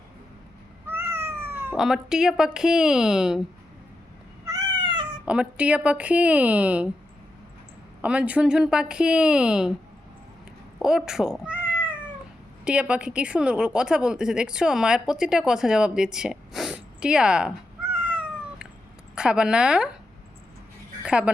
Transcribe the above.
আমার টিয়া পাখি, আমার টিয়া পাখি, আমার ঝুনঝুন পাখি, ওঠো। টিয়া পাখি কি সুন্দর করে কথা বলতেছে দেখছো, মায়ের প্রতিটা কথা জবাব দিচ্ছে। টিয়া, খাবা না? খাবা।